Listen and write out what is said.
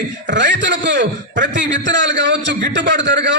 రైతులకు ప్రతి విత్తనాలు కావచ్చు, గిట్టుబాటు ధర కావచ్చు.